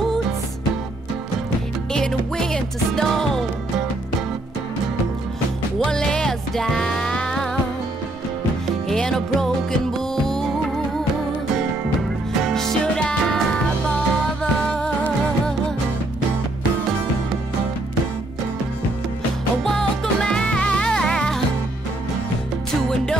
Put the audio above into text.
Boots in the winter snow. One last down in a broken boot. Should I bother? I walk a mile to window.